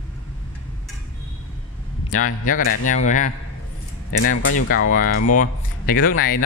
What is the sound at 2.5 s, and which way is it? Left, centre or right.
Speech, left.